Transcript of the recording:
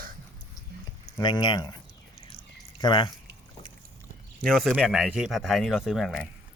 แง่งๆใช่ไหม นี่เราซื้อมาจากไหนที่ผัดไทยนี่เราซื้อมาจากไหน